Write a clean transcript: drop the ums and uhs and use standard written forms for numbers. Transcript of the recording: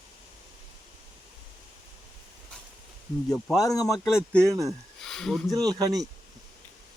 இங்கே பாருங்க மக்களே, தேனு, ஒரிஜினல் ஹனி.